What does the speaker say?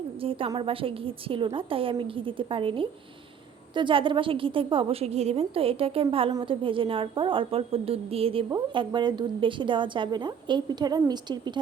যেহেতু আমার বাসায় ঘি ছিল না তাই আমি ঘি দিতে পারিনি। তো যাদের বাসায় ঘি থাকবে অবশ্যই ঘি দেবেন। তো এটাকে আমি ভালো মতো ভেজে নেওয়ার পর অল্প অল্প দুধ দিয়ে দেব। একবারে দুধ বেশি দেওয়া যাবে না। এই পিঠাটা মিষ্টির পিঠা।